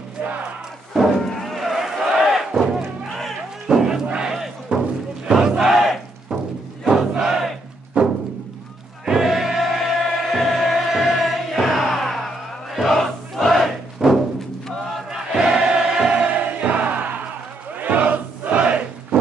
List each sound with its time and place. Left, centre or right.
1.3 s music: centre
3.6 s a sound: centre
4.7 s a sound: right
5.2 s crowd: centre
8.0 s music: right
9.0 s music: centre
12.7 s crowd: centre
13.9 s music: centre
15.3 s choir: centre
16.3 s music: right
17.7 s crowd: right